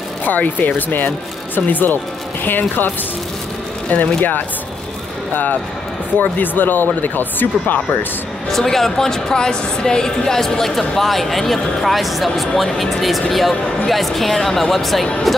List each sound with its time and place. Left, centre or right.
0.2 s speech: left
3.9 s speech: left
8.5 s a woman's voice: centre